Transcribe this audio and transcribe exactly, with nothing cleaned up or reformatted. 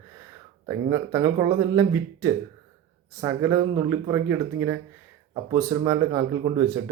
തങ്ങൾ തങ്ങൾക്കുള്ളതെല്ലാം വിറ്റ് സകലതും നുള്ളിപ്പുറക്കി എടുത്തിങ്ങനെ അപ്പോസ്തലന്മാരുടെ കാൽക്കൽ കൊണ്ട് വെച്ചിട്ട്.